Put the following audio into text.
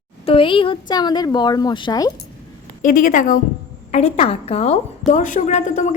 তো এই হচ্ছে আমাদের বরমশাই। এদিকে তাকাও, আরে তাকাও, দর্শকরা তো তোমাকে।